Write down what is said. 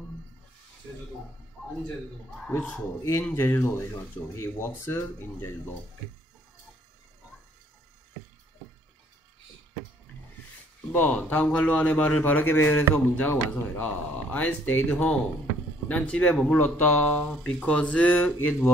제주도. In 제주도. 그렇죠. In 제주도 되셨죠. He works in 제주도. 한번 다음 괄호 안에 말을 바르게 배열해서 문장을 완성해라. I stayed home. 난 집에 머물렀다. Because it